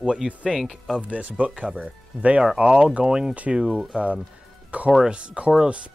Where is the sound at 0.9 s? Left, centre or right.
Right.